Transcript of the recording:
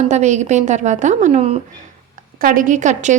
అంతా వేగిపోయిన తర్వాత మనం కడిగి కట్ చేసి.